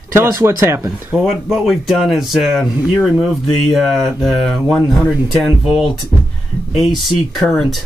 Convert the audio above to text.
Tell us what's happened. Well, what we've done is you removed the 110 volt AC current.